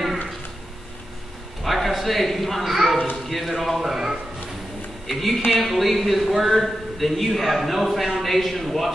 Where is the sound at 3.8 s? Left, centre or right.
Centre.